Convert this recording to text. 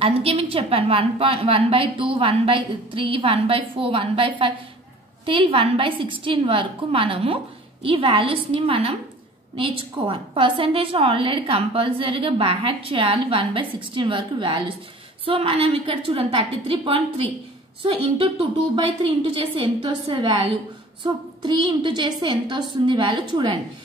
అందుకే మీకు చెప్పాను 1.1/2, 1/3, 1/4, 1/5 till 1/16 వరకు మనము ఈ వాల్యూస్ని మనం నేర్చుకోవాలి. పర్సంటేజ్ ఆల్రెడీ కంపల్సరీగా బైహార్ట్ చేయాలి 1/16 వరకు వాల్యూస్. సో మనం ఇక్కడ చూడండి 33.3. So into 2, 2/3 into చేస్తే ఎంత వస్తుంది value? So 3 into చేస్తే ఎంత వస్తుంది వాల్యూ చూడండి.